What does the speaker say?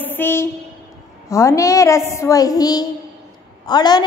C, હને રસ્વ હી, અળને.